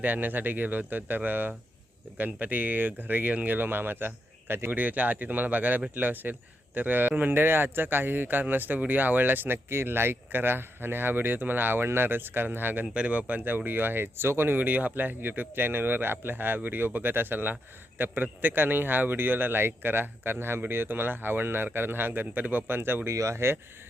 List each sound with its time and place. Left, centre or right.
0.0 s speech: right